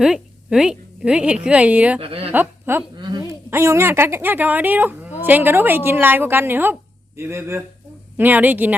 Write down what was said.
เฮ้ย เฮ้ย เฮ้ย เฮ็ดคือไอ้ดีเด้อ ฮึบ ฮึบ อายุญาติกัน ญาติกันเอาดีดู เซ็งกันดู ไผกินหลายกว่ากันนี่ ฮึบ เบี้ย เบี้ย เบี้ย แนวได้กินนะ